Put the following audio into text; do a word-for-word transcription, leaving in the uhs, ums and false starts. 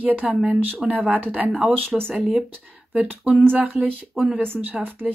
Mensch unerwartet einen Ausschluss erlebt, wird unsachlich, unwissenschaftlich.